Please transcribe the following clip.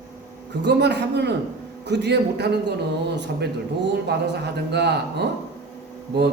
그것만 하면은 그 뒤에 못하는 거는 선배들 도움을 받아서 하든가, 어? 뭐.